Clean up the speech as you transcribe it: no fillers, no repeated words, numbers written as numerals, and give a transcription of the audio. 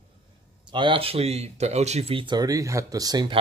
The LG V30 had the same